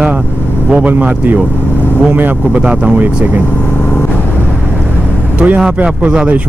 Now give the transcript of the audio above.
Vowel मारती हो, वो मैं आपको बताता हूँ एक सेकेंड। तो यहाँ पे आपको ज़्यादा इशू।